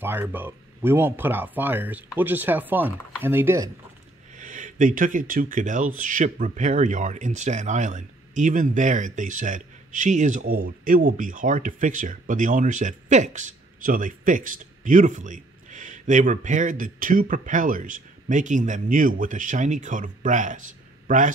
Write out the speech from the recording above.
Fireboat. We won't put out fires, we'll just have fun. And they did. They took it to Cadell's ship repair yard in Staten Island. Even there, they said, she is old. It will be hard to fix her. But the owner said, fix. So they fixed beautifully. They repaired the two propellers, making them new with a shiny coat of brass. Brass.